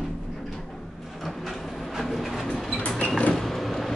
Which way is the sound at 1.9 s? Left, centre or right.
Centre.